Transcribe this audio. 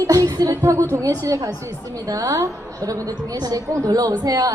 KTX를 타고 동해시를 갈 수 있습니다. 여러분들 동해시에 꼭 놀러 오세요.